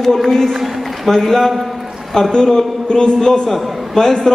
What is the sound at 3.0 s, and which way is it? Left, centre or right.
Speech, left.